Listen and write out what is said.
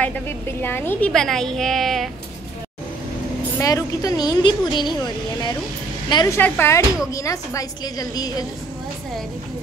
By the way biryani भी बनाई है। मैरू की तो नींद ही पूरी नहीं हो रही है। मैरू शायद पढ़ रही होगी ना सुबह, इसलिए जल्दी।